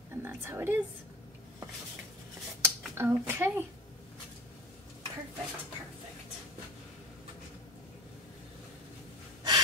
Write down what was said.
And that's how it is. Okay. Perfect, perfect.